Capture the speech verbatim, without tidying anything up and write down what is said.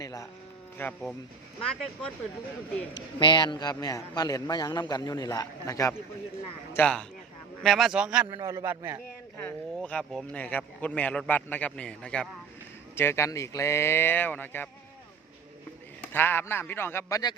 นี่ล่ะครับผม มาแต่ก่อนเปิดบุ้งคุณตี แมนครับแม่มาเหรียญมาหยังน้ำกันอยู่นี่ล่ะนะครับ ที่บ่เห็นหน้า จ้า แม่ถามมา แม่มาสองคันแม่นว่ารถบัสแม่ แม่นค่ะ โอ้ครับผมเนี่ยครับคุณแม่รถบัสนะครับนี่นะครับ เจอกันอีกแล้วนะครับถ้าอาบน้ำพี่น้องครับบรรยากาศ